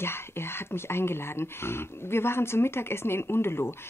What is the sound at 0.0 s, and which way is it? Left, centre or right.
Speech, left.